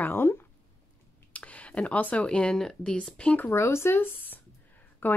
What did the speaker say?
And also in these pink roses, going